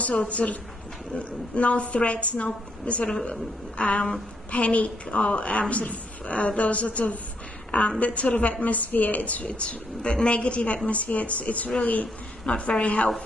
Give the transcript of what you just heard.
Sort of no threats, no sort of panic or sort of those sorts of that sort of atmosphere. It's the negative atmosphere. It's really not very helpful.